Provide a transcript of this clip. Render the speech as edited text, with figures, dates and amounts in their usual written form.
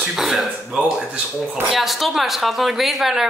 Super vet. Bro, het is ongelooflijk. Ja, stop maar schat, want ik weet waar